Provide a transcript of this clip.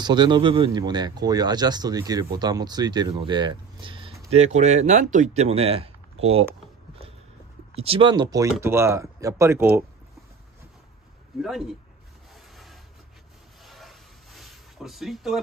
袖の部分にもね、こういうアジャストできるボタンもついてるので、で、これ、なんといってもね、こう、一番のポイントは、やっぱりこう、裏に、これスリットがやっ